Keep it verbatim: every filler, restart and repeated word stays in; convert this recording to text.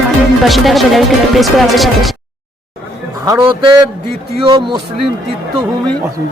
পাশে থাকা বেল আইকনটি প্রেস করে আমাদের সাথে। ভারতের দ্বিতীয় মুসলিম তীর্থভূমি।